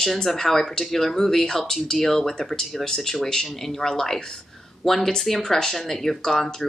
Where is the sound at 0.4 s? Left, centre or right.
Centre.